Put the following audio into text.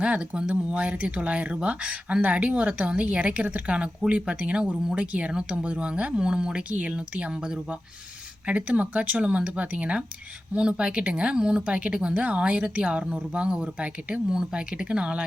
அதுக்கு வந்து 3900 ரூபா. அந்த அடி உரத்தை வந்து இறைக்கிறதுக்கான கூலி பார்த்திங்கன்னா ஒரு மூடைக்கு 250 ரூபாங்க. 3 மூடைக்கு 750 ரூபா. அடுத்து மக்காச்சோளம் வந்து பார்த்திங்கன்னா 3 பாக்கெட்டுங்க. 3 பாக்கெட்டுக்கு வந்து 1600 ரூபாங்க ஒரு பாக்கெட்டு. 3 பாக்கெட்டுக்கு.